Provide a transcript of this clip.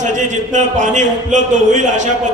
जिथनं पाणी उपलब्ध होईल अशा.